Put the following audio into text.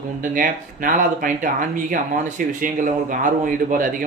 உண்டுங்க. நாலாவது பாயிண்ட், ஆன்மீக அமானுஷ்ய விஷயங்கள்ல உங்களுக்கு ஆர்வம் ஈடுபாடு அதிகம்.